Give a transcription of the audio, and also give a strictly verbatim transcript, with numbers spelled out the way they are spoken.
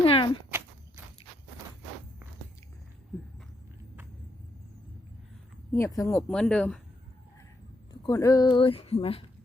งาม เงียบสงบเหมือนเดิม ทุกคนเอ้ยเห็นไหม